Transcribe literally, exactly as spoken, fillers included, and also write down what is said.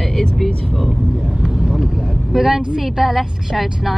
It is beautiful. Yeah, I'm glad. We're going to see Burlesque show tonight.